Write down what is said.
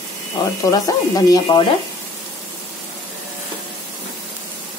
और थोड़ा सा धनिया पाउडर।